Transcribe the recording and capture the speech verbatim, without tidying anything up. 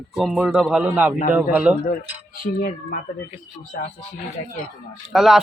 কম্বলটা ভালো, নাভিটাও ভালো। সুন্দর, শিঙের মাথার একটু চুষা আছে, শিঙের দেখে একটু মাশাআল্লাহ। তাহলে।